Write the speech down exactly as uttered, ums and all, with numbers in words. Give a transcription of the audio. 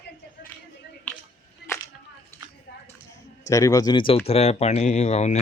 चारी बाजूनी चौथरा आहे, पाणी वाहून.